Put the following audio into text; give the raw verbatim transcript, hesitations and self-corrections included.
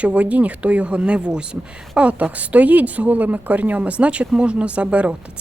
В воді ніхто його не возьме. А отак стоїть з голими корнями, значить, можна забирати.